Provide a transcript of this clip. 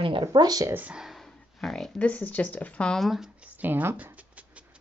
Running out of brushes. All right, this is just a foam stamp.